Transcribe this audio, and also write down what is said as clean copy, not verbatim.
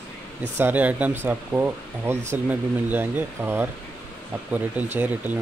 ये सारे आइटम्स आपको होलसेल में भी मिल जाएंगे और आपको रिटेल चाहिए रिटेल में।